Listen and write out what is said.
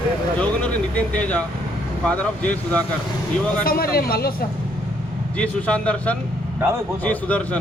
Jogunuri Nitin Teja, father of J Sudhakar, EO గారి G Sushant Darshan, G Sudarshan.